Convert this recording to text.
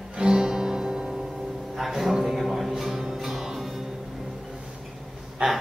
ทาแค่สองเส้นก็พอนี่